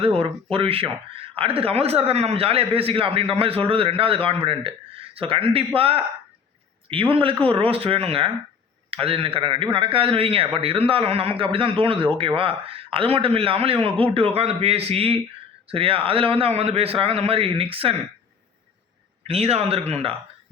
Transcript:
ஒரு விஷயம். அடுத்து கமல் சார் தானே, நம்ம ஜாலியாக பேசிக்கலாம் அப்படின்ற மாதிரி சொல்கிறது ரெண்டாவது கான்ஃபிடென்ட். ஸோ கண்டிப்பாக இவங்களுக்கு ஒரு ரோஸ்ட் வேணுங்க. அது எனக்கு கண்டிப்பாக நடக்காதுன்னு வைங்க. பட் இருந்தாலும் நமக்கு அப்படி தான் தோணுது, ஓகேவா? அது மட்டும் இல்லாமல் இவங்க கூப்பிட்டு உட்காந்து பேசி, சரியா, அதில் வந்து அவங்க வந்து பேசுகிறாங்க இந்த மாதிரி, நிக்சன் நீ தான் வந்திருக்கணும்டா.